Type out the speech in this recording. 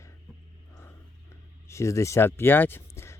65.